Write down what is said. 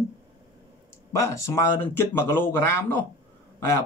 បាទ ស្មើនឹងជិត1គីឡូក្រាមនោះហើយ។